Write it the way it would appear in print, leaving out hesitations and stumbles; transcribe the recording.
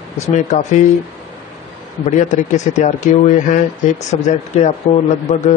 उसमें काफ़ी बढ़िया तरीके से तैयार किए हुए हैं। एक सब्जेक्ट के आपको लगभग